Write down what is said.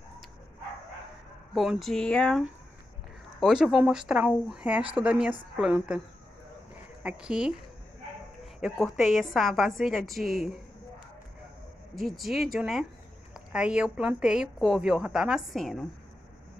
Bom dia! Hoje eu vou mostrar o resto das minhas plantas. Aqui eu cortei essa vasilha de dídio, né? Aí eu plantei o couve, ó, já tá nascendo.